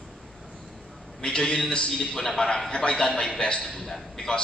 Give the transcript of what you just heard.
Medyo yun yung nasilip ko na parang, have I done my best to do that? Because